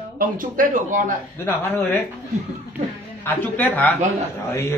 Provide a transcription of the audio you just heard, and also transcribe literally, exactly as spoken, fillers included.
Ông chúc Tết của con ạ. Đứa nào hát hơi đấy? À, chúc Tết hả? Vâng ạ. Trời.